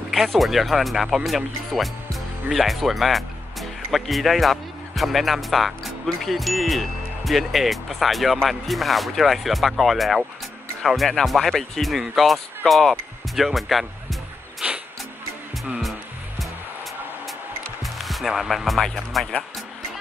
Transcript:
แค่ส่วนเดียวเท่านั้นนะ เพราะมันยังมีอีกส่วน มีหลายส่วนมาก เมื่อกี้ได้รับคำแนะนำจากรุ่นพี่ที่เรียนเอกภาษาเยอรมันที่มหาวิทยาลัยศิลปากรแล้ว เขาแนะนำว่าให้ไปอีกที่หนึ่งก็เยอะเหมือนกัน เนี่ยมันมาใหม่แล้วมาใหม่แล้ว